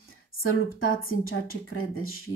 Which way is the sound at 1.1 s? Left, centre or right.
Left.